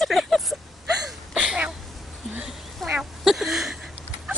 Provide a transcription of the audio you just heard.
Face. Meow. Meow.